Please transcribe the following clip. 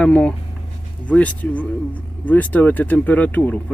Виставити температуру.